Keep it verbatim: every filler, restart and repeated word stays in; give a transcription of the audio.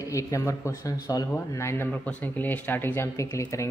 Eight number question solve हुआ। Nine number question के लिए स्टार्ट एग्जाम पे क्लिक करेंगे।